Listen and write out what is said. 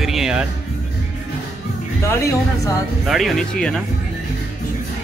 रही है यार। दाढ़ी होना साथ। दाढ़ी होनी चाहिए ना।